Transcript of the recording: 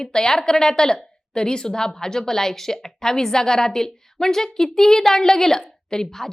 तयार करण्यात आलं तरी सुद्धा भाजपला 128 जागा राहतील. म्हणजे कितीही दांडलं गेलं तरी.